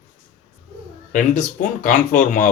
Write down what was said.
2 spoon cornflour மாவு.